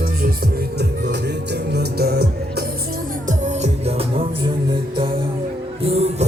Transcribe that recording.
Вже спить на дворі темнота, чи давно вже не та.